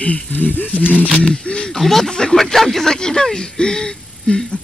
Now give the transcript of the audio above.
خدا تسه کن چم که سکی.